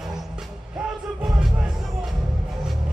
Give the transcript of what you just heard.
Counterpoint Festival.